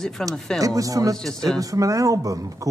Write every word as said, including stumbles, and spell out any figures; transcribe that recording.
It from a film? It was from a, it just a... was from an album called.